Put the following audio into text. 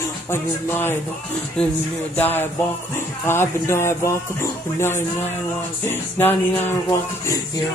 On your line, diabolical. I've been diabolical. 99 rock, 99 rock. Here.